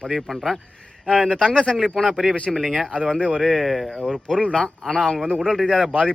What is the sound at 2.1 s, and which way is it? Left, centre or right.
Speech, centre.